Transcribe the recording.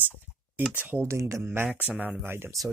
it's holding the max amount of items. So